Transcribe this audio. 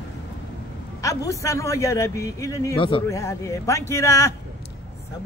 Abu Sano yarabi ile ni goro ya de bankira.